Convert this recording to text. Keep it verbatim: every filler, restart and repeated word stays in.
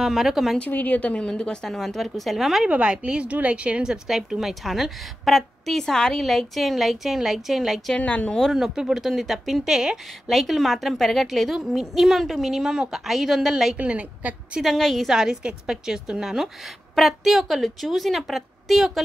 మరొక మంచి వీడియోతో మేము ముందుకు వస్తాను. అంతవరకు సెలవు మరి, bye. Please do like, share and subscribe to my channel. ప్రతిసారి లైక్ చేయండి, లైక్ చేయండి, లైక్ చేయండి, లైక్ చేయండి. నా నోరు నొప్పి పుడుతుంది తప్పింతే లైకులు మాత్రం పెరగట్లేదు. Minimum to minimum ఒక ఐదు వందల లైకులు నేను ఖచ్చితంగా ఈ సారీస్కి ఎక్స్పెక్ట్ చేస్తున్నాను. ప్రతి ఒక్కళ్ళు చూసిన ప్రతి ఒక్కళ్ళు.